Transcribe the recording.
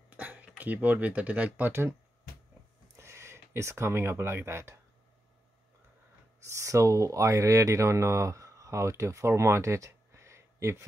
Keyboard with the delete button is coming up like that. So I really don't know how to format it. If